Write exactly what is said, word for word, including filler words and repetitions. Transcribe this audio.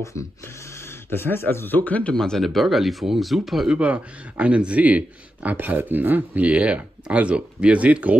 Das heißt also, so könnte man seine Burgerlieferung super über einen See abhalten. Ne? Yeah. Also, wie ihr seht, groß.